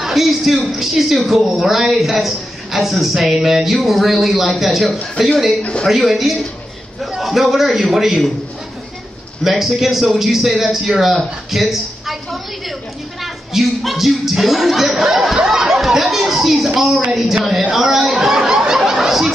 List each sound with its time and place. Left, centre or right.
0.0 s a man's voice: centre
5.6 s speech: centre
5.9 s a man's voice: centre
9.4 s a man's voice: centre
11.5 s a sound: centre
13.2 s a man's voice: centre
17.4 s snicker: centre